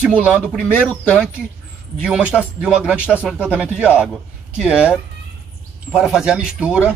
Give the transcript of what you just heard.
Simulando o primeiro tanque de uma grande estação de tratamento de água, que é para fazer a mistura.